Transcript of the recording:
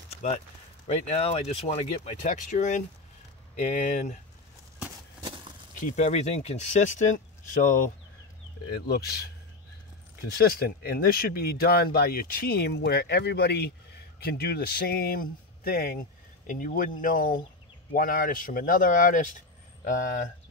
But right now I just want to get my texture in and keep everything consistent so it looks consistent. And this should be done by your team where everybody can do the same thing and you wouldn't know one artist from another artist.